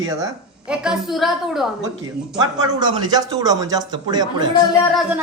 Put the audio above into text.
आता. एका सुरात उडवा. बघ की, पाटपाट उडवा म्हणजे जास्त उडवा, म्हणजे जास्त पुढे पुढे. उडवल्यावर अजून.